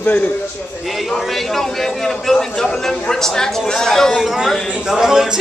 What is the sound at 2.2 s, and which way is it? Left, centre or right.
A man's voice, centre.